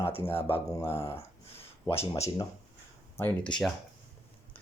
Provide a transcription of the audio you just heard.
Ating bagong washing machine, no? Ngayon ito siya.